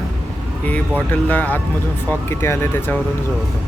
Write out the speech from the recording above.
की बॉटलला आतमधून फॉग किती आले त्याच्यावरूनच होतं.